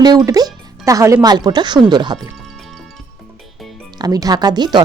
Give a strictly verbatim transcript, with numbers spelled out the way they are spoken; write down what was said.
ফুলে উঠবে, তাহলে মালপোটা সুন্দর হবে। আমি ঢাকা দিয়ে দশ।